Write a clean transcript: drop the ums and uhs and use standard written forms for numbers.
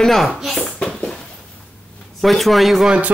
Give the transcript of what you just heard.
Now? Yes. Which one are you going to